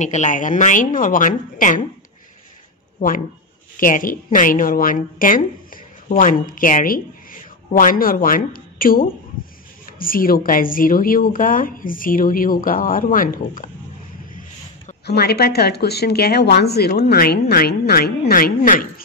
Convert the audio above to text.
निकल आएगा। 9 और 1 10, 1 कैरी, 9 और 1 10, 1 कैरी, 1 और 1 2, 0 का 0 ही होगा, 0 ही होगा और 1 होगा। हमारे पास थर्ड क्वेश्चन क्या है, 1099999।